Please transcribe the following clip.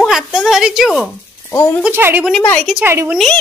ହାତ ଧରିଛୁ, ଓମକୁ ଛାଡ଼ିବୁନି, ଭାଇକି ଛାଡ଼ିବୁନି।